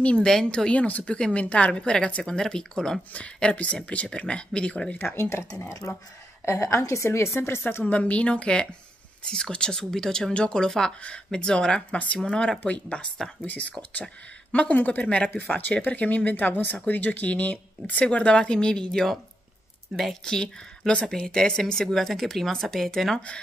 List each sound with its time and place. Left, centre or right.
0.0 s a woman's voice: left
0.3 s a woman's voice: centre
0.7 s a woman's voice: left; by 3.0 s centre
3.1 s a woman's voice: left
5.1 s speech: left
6.4 s a woman's voice: left
7.1 s speech: left
7.8 s a woman's voice: left; by 19.1 s centre
19.9 s speech: centre
20.2 s a woman's voice: centre